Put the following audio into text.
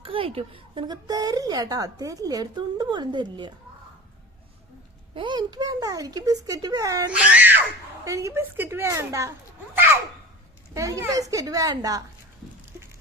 കഴിക്കും. നിനക്ക് തരില്ല കേട്ടാ, തരില്ല, ഒരു തുണ്ട് പോലും തരില്ല. എനിക്ക് വേണ്ട, എനിക്ക് ബിസ്ക്കറ്റ് വേണ്ട, എനിക്ക് ബിസ്ക്കറ്റ് വേണ്ട, എനിക്ക് ബിസ്ക്കറ്റ് വേണ്ട.